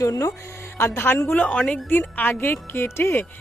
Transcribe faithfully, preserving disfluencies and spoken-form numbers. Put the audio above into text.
জন্য। আর ধানগুলো অনেক দিন আগে কেটে।